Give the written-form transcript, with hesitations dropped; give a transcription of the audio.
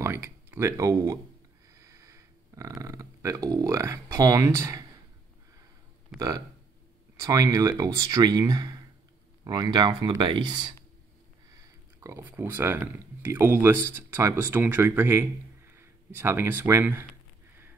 Like little pond, the tiny little stream running down from the base. Got, of course, the oldest type of stormtrooper here. He's having a swim.